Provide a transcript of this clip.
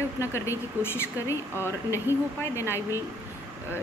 उतना करने की कोशिश करें और नहीं हो पाए then I will.